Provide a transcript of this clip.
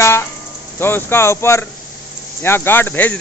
तो उसका ऊपर यहाँ गार्ड भेज।